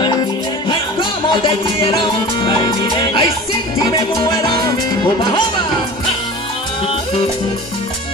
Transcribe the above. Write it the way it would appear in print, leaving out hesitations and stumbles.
Ay, cómo te quiero. Ay, sin ti me muero. ¡Opa, opa!